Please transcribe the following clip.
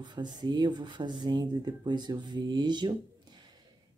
Fazer, eu vou fazendo e depois eu vejo.